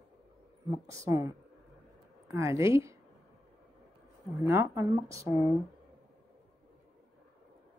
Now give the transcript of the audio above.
مقسوم عليه، وهنا المقسوم.